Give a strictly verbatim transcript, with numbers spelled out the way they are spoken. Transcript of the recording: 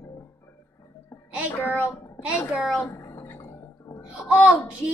Hey, girl. Hey, girl. Oh, gee.